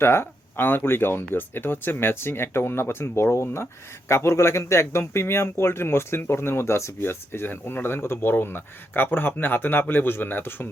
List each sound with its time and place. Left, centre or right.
0.0 s speech: left